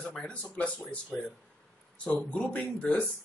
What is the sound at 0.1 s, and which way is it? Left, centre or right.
Speech, centre.